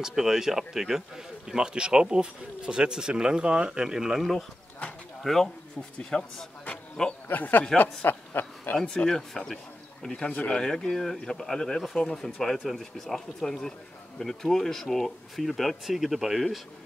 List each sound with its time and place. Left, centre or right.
0.0 s a man's voice: centre
7.2 s speech: left
8.0 s a sound: left
8.7 s speech: centre